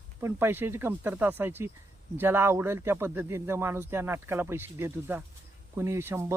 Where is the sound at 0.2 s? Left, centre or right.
Centre.